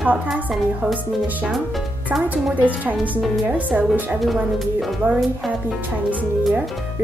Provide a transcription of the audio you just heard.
Podcast. I'm your host Nina Xiang. It's only 2 more days to Chinese New Year, so I wish every one of you a very happy Chinese New Year.